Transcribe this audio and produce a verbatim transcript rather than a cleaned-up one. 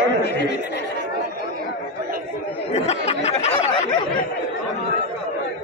अच्छे।